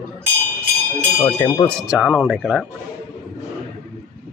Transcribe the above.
So temples చాలా ఉన్నాయి ఇక్కడ.